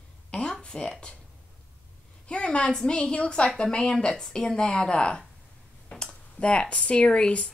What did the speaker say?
Outfit. He reminds me, he looks like the man that's in that series.